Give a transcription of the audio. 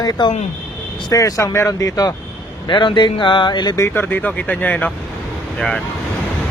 Itong stairs ang meron dito. Meron ding elevator dito, kita nyo yun, no? Yan.